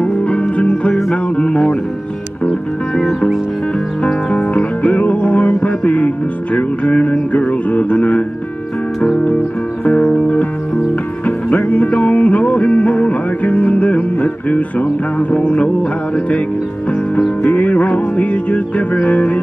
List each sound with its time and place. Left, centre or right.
0.0 s music: left
4.0 s music: left
17.4 s music: left